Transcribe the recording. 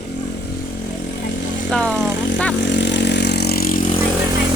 สองสาม